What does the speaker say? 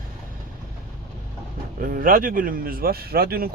Radyo bölümümüz var. Radyonun